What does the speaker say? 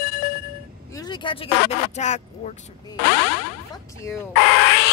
Usually catching a mid-attack works for me. Fuck you.